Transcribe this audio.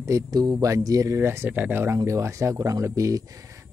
Itu banjir sedada orang dewasa kurang lebih.